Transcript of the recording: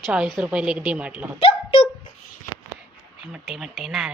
40 रुपयाला एक डीमार्टला होतं. मोठे मोठे नारळ.